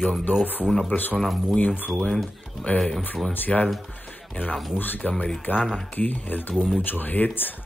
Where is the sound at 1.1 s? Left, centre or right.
Centre.